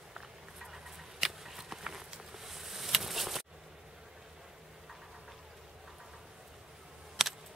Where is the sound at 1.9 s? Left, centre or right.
Centre.